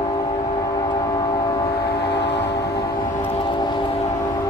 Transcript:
(no speech)